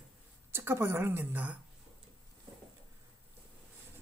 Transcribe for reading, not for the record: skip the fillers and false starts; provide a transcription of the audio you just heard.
적합하게 활용된다.